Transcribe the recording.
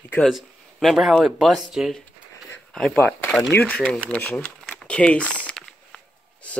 Because remember how it busted? I bought a new transmission case.